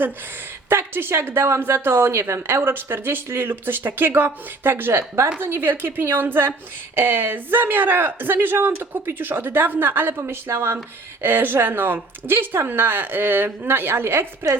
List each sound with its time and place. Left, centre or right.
0.7 s speech: right